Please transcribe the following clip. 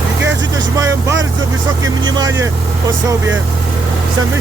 Niekerzy tyż majōm bardzo wysokie mniemanie ô sobie. Se